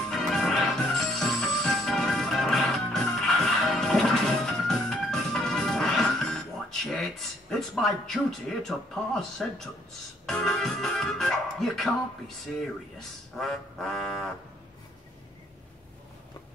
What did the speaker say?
Watch it. It's my duty to pass sentence. You can't be serious.